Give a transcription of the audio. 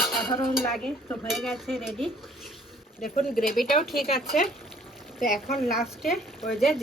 সাধারণ লাগে। তো হয়ে গেছে রেডি। দেখুন গ্রেভিটাও ঠিক আছে। তো এখন লাস্টে ওই যে।